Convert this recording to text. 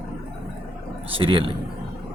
ശരിയല്ലേ?